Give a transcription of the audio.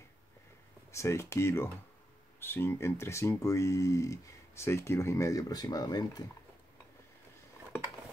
6 kilos, entre 5 y 6 kilos y medio aproximadamente.